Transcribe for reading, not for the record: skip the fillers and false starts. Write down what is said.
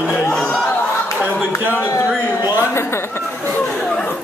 Naked. At the count of three, one.